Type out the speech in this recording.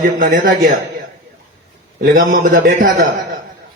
ભાજપના નેતા ગયા, એટલે ગામમાં બધા બેઠા હતા.